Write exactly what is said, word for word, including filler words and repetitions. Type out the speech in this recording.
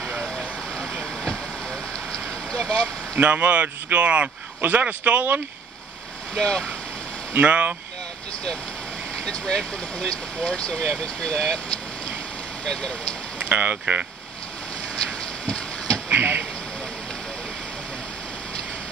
What's up, Bob? Not much. What's going on? Was that a stolen? No. No? No, just a, it's red from the police before, so we have history of that. Guy's got a run. Oh, okay.